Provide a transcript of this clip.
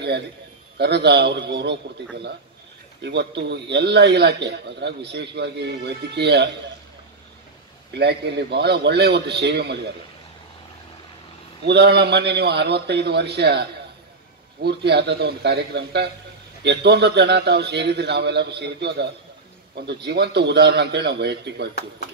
ಕರೆದ ಅವ್ರಿಗೆ ಗೌರವ ಕೊಡ್ತಿದ್ದಿಲ್ಲ. ಇವತ್ತು ಎಲ್ಲ ಇಲಾಖೆ, ಅದ್ರಾಗ ವಿಶೇಷವಾಗಿ ವೈದ್ಯಕೀಯ ಇಲಾಖೆಯಲ್ಲಿ ಬಹಳ ಒಳ್ಳೆಯ ಒಂದು ಸೇವೆ ಮಾಡಿದ್ದಾರೆ. ಉದಾಹರಣೆ, ಮೊನ್ನೆ ನೀವು 65 ವರ್ಷ ಪೂರ್ತಿ ಆದದ ಒಂದು ಕಾರ್ಯಕ್ರಮಕ್ಕೆ ಎಷ್ಟೊಂದು ಜನ ತಾವು ಸೇರಿದ್ರೆ, ನಾವೆಲ್ಲರೂ ಸೇರಿದ್ವಿ. ಅದು ಒಂದು ಜೀವಂತ ಉದಾಹರಣೆ ಅಂತೇಳಿ ನಾವು ವೈಯಕ್ತಿಕವಾಗಿ ತಿಳ್ಕೊಂಡಿದ್ದೀವಿ.